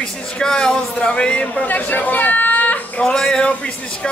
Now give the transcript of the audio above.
Písnička, já ho zdravím, protože vole, tohle je jeho písnička.